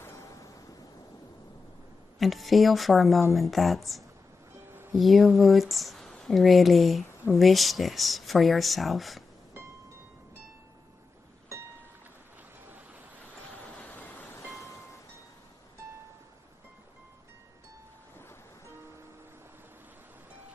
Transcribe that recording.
And feel for a moment that you would really wish this for yourself.